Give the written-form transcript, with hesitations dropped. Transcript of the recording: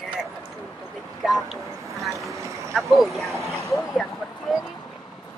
È appunto dedicato a voi, anche a voi, al quartiere.